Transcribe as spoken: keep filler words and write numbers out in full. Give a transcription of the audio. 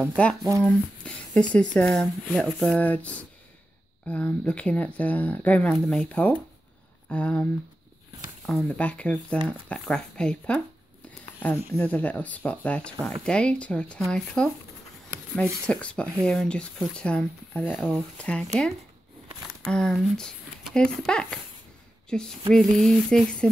On that one. This is um, little birds um, looking at the, going around the maypole um, on the back of the, that graph paper. Um, another little spot there to write a date or a title. Made a tuck spot here and just put um, a little tag in. And here's the back. Just really easy, simple.